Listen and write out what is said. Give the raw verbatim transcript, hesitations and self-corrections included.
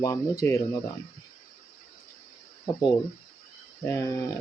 വന്നു ചേരുന്നതാണ്. അപ്പോൾ.